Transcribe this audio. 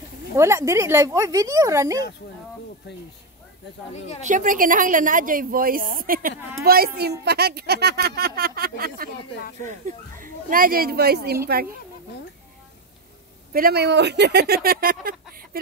Wala diri live oy video ra ni. Siyempre kinahanglan na adyoy voice. Voice impact. Na adyoy voice impact. Pila may mo order?